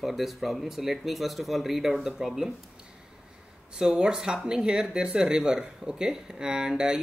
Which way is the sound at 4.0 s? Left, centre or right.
Centre.